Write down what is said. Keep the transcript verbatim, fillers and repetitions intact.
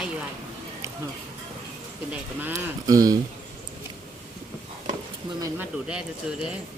อยู่วัด เป็นได้ก็มา อืม เมื่อมันมาดูได้ซื่อๆเด้.